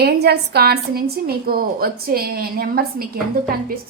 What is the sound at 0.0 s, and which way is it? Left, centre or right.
A woman's voice, right.